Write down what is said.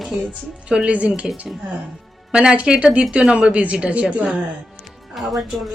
খেয়েছি। 40 দিন খেয়েছেন? হ্যাঁ। মানে আজকে এটা দ্বিতীয় নম্বর ভিজিট আছে আপনার। হ্যাঁ, আবার 40।